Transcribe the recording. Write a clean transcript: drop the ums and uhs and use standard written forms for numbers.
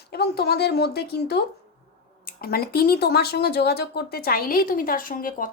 এবং তোমাদের মধ্যে কিন্তু মানে তিনি তোমার সঙ্গে যোগাযোগ করতে চাইলেই তুমি তার সঙ্গে কথা।